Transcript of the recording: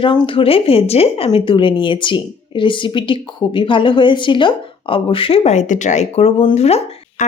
রং ধরে ভেজে আমি তুলে নিয়েছি। রেসিপিটি খুবই ভালো হয়েছিল, অবশ্যই বাড়িতে ট্রাই করো বন্ধুরা।